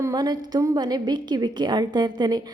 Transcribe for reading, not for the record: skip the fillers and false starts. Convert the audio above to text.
ಮನೋಜ್ ತುಂಬಾನೇ ಬಿಕ್ಕಿ ಬಿಕ್ಕಿ ಅಳ್ತಾ ಇರ್ತಾನೆ.